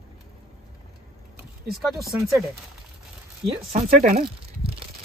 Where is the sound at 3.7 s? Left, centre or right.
Centre.